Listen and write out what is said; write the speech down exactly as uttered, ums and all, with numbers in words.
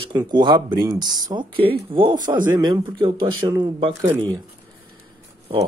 Concorra a brindes. Ok, vou fazer mesmo porque eu tô achando bacaninha. Ó.